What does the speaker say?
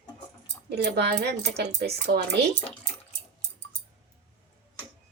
ఇలా బాగా అంతా కలిపేసుకోవాలి.